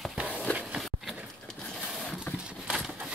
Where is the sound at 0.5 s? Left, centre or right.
Left.